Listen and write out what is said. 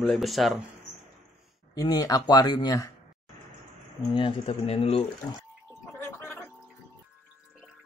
Mulai besar. Ini akuariumnya. Ini kita pindahin dulu.